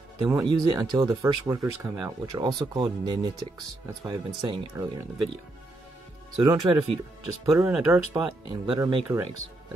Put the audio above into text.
They won't use it until the first workers come out, which are also called nanitics. That's why I've been saying it earlier in the video. So don't try to feed her. Just put her in a dark spot and let her make her eggs.